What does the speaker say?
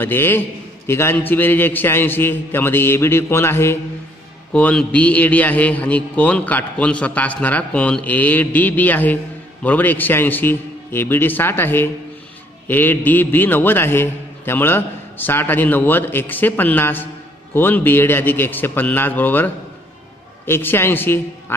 मध्ये तिघांची बेरीज 180. त्यामध्ये ABD कोन आहे, कोन BAD आहे आणि कोन काटकोन स्वतः असणारा कोन ADB आहे, बरोबर 180. ABD 60 आहे, ADB 90 आहे, त्यामुळं 60 आणि 90 150. कोन BAD अधिक 150 बरोबर 180.